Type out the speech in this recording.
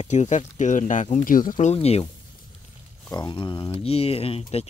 Chưa cắt, chưa, người ta cũng chưa cắt lúa nhiều. Còn với ta.